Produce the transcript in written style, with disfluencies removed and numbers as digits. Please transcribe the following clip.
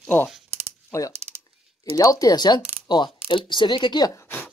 Ó, olha, ele altera, certo? Ó, você vê que aqui, ó.